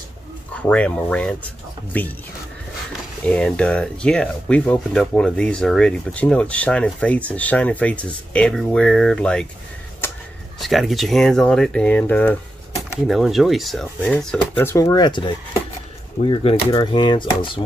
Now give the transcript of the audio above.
Cramorant V. And yeah, we've opened up one of these already, but you know, it's Shining Fates, and Shining Fates is everywhere. Like, just got to get your hands on it and, you know, enjoy yourself, man. So that's where we're at today. We are going to get our hands on some